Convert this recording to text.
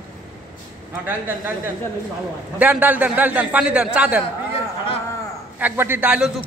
দেন ডাল দেন, ডাল দেন, পানি দেন, চা দেন, এক বাটি ডালও।